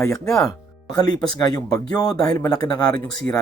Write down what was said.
Niya. Makalipas nga yung bagyo dahil malaki na nga rin yung sira.